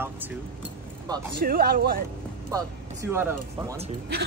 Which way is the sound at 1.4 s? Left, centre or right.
Right.